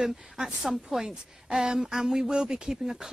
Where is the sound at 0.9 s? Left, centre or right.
Centre.